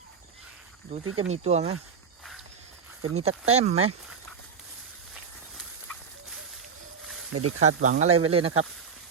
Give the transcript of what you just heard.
ดูที่จะมีตัวไหม จะมีตักแต้มไหม ไม่ได้คาดหวังอะไรไว้เลยนะครับ